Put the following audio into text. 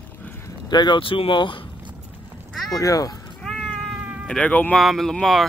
There go Tumo. What yo? And there go Mom and Lamar.